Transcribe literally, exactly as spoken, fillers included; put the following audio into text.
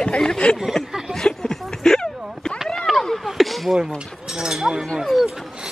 Mooi man, mooi, mooi, mooi.